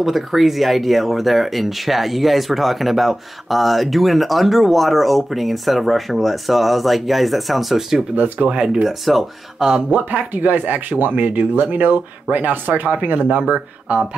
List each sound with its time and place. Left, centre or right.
0.0 s speech: centre
8.1 s speech: right
8.8 s speech: centre
9.6 s speech: centre
9.8 s speech: right